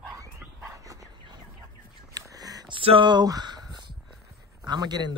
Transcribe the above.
So I'm gonna get in the